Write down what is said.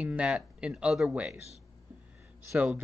that in other ways. So.